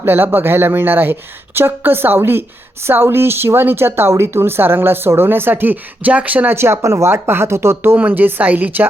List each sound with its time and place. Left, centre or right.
0.0 s speech: right
6.5 s speech: right
7.1 s speech: right
7.9 s speech: right